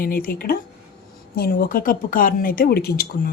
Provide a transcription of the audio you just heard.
నేనైతే ఇక్కడ 1 cup corn అయితే ఉడికించుకున్నాను.